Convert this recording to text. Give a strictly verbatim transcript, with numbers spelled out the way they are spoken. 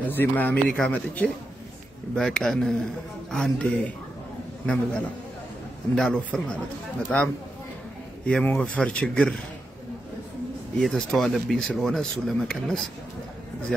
እዚህም አሜሪካ መጥቼ በቀን አንዴ ነው የምበላው፣ እንዳልወፍር ማለት ነው። በጣም የመወፈር ችግር እየተስተዋለብኝ ስለሆነ እሱን ለመቀነስ።